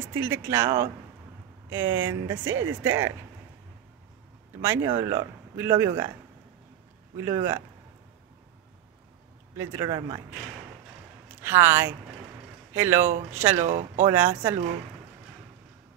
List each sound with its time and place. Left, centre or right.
0.0 s speech: right
4.6 s speech: right
7.2 s speech: right
9.6 s speech: right
11.4 s speech: right